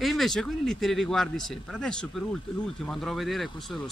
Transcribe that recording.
E invece quelli lì te li riguardi sempre. Adesso per l'ultimo andrò a vedere questo dello